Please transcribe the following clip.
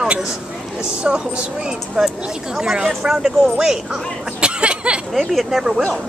Is so sweet, but I want that frown to go away, huh? Maybe it never will.